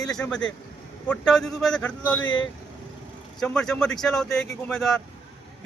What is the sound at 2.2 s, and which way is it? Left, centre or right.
Speech, left.